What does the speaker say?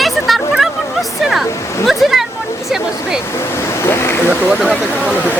এসে তারপরেও মন বসছে না, বুঝি না আর মন কিসে বসবে। তোমাদের হাতে।